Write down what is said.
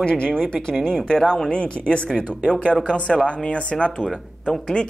Escondidinho e pequenininho, terá um link escrito "Eu quero cancelar minha assinatura". Então clique.